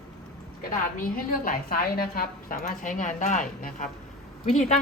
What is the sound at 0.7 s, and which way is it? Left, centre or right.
A woman's voice, left.